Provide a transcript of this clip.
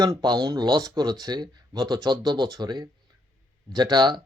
Pound loss করেছে গত 14 বছরে, যেটা।